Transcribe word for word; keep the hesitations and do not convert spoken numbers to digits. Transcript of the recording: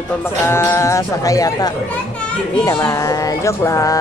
Pa makasakay yata. Hindi naman, joke lang.